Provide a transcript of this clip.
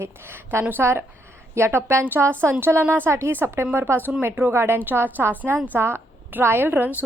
त्यानुसार या टप्प्यांच्या संचलनासाठी सप्टेंबरपासून मेट्रो गाड्यांच्या चाचण्यांचा ट्रायल रन.